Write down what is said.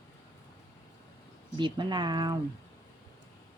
บีบมะนาว